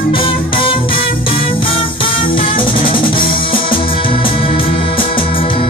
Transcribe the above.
(no speech)